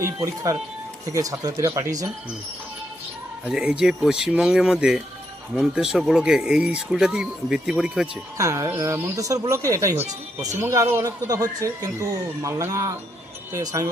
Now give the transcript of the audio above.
এই পরীক্ষার থেকে ছাত্রছাত্রীরা পাঠিয়েছেন। আচ্ছা, এই যে পশ্চিমবঙ্গের মধ্যে মন্তেশ্বর ব্লকে এই স্কুলটাতেই বৃত্তি পরীক্ষা হচ্ছে? হ্যাঁ, মন্তেশ্বর ব্লকে এটাই হচ্ছে। পশ্চিমবঙ্গে আরও অনেক কোথাও হচ্ছে, কিন্তু মালডাঙ্গাতে স্বামী।